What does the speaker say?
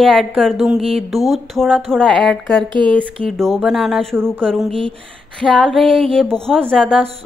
Add कर दूंगी। दूध थोड़ा थोड़ा ऐड करके इसकी डो बनाना शुरू करूंगी। ख्याल रहे ये बहुत ज़्यादा।